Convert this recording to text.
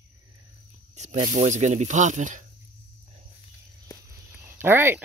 These bad boys are going to be popping. All right.